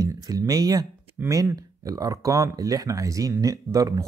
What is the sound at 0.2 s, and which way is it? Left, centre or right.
Speech, right.